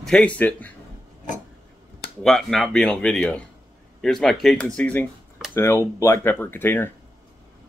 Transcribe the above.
Taste it without not being on video. Here's my Cajun seasoning. It's an old black pepper container.